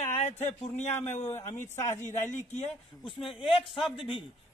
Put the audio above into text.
आए थे पूर्णिया में, वो अमित शाह जी रैली किए, उसमें एक शब्द भी।